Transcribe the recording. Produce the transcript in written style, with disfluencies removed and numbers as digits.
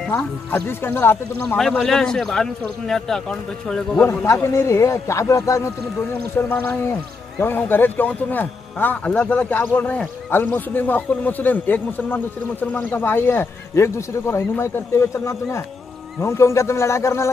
हाँ, हदीस के अंदर आते तुमने मैं बोले ऐसे बाद में छोड़ दूं यार, अकाउंट पे छोड़े को। वो रहता कि नहीं रे, क्या भी रहता है, तुम दोनों मुसलमान आए हैं, क्यों हम करे क्यों तुम्हें? हाँ, अल्लाह ताला क्या बोल रहे हैं? अल मुस्लिम अखुल मुस्लिम, एक मुसलमान दूसरे मुसलमान का भाई है, एक दूसरे को रहनुमाई करते हुए चलना तुम्हें। क्यों क्या तुम लड़ाई करने?